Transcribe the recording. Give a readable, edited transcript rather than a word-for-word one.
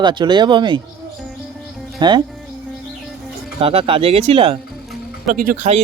কাকা চলে যাবো আমি? হ্যাঁ কাকা, কাজে গেছিলা? কিছু খাইয়ে।